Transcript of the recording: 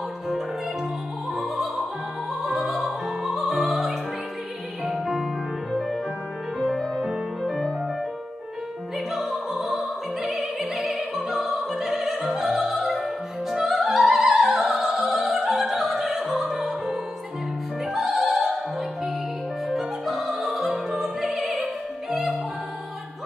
Rejoice greatly. Rejoice greatly, O daughter of Zion. Shout, O daughter of Jerusalem. Behold thy king cometh unto thee. Behold.